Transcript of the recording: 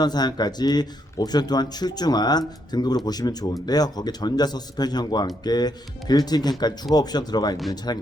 사양까지 옵션 또한 출중한 등급으로 보시면 좋은데요. 거기에 전자 서스펜션과 함께 빌트인 캠까지 추가 옵션 들어가 있는 차량입니다.